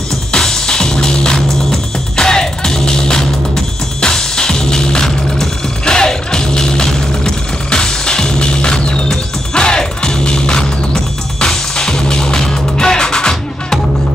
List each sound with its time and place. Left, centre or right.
0.3 s music: centre